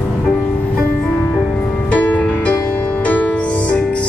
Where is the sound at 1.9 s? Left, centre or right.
Left.